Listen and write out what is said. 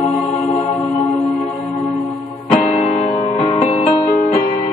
(no speech)